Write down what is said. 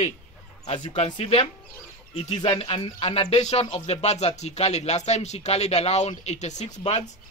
As you can see them, it is an addition of the birds that she carried. Last time she carried around 86 birds.